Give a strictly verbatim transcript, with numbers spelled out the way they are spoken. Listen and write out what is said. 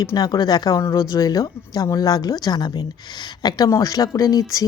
না করে দেখা অনুরোধ রইল, কেমন লাগলো জানাবেন। একটা মশলা করে নিচ্ছি।